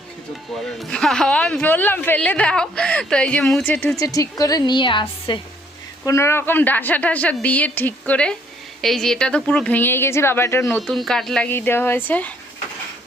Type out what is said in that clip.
কিছু করার নেই। বাবা, আমি বললাম ফেলে দাও, তো এই যে মুছে টুছে ঠিক করে নিয়ে আসছে, কোনো রকম ডাসা টাসা দিয়ে ঠিক করে। এই যে এটা তো পুরো ভেঙে গেছিলো, আবার একটা নতুন কাঠ লাগিয়ে দেওয়া হয়েছে।